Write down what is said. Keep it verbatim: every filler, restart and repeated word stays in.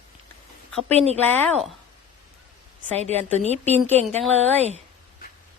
เขาปีนอีกแล้ว ไส้เดือนตัวนี้ปีนเก่งจังเลย